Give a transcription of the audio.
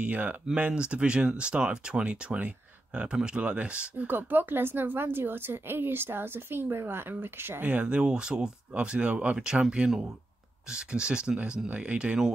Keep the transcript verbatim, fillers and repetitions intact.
Uh, men's division at the start of twenty twenty. Uh, pretty much look like this. We've got Brock Lesnar, Randy Orton, A J Styles, The Fiend Bray Wyatt, and Ricochet. Yeah, they're all sort of, obviously they're either champion or just consistent, as in like A J and